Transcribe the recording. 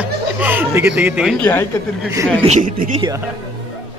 ತೆಗಿ ತೆಗಿ ತೆಗಿ. ತೆಗಿ ತೆಗಿಯ.